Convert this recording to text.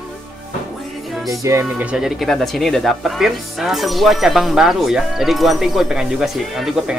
GG guys ya. Jadi kita dari sini udah dapetin sebuah cabang baru ya. Jadi nanti gue pengen juga sih, nanti gue pengen.